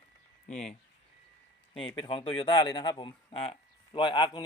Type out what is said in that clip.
นี่เป็นของโตโยต้าเลยนะครับผมรอยอาร์คตรงนี้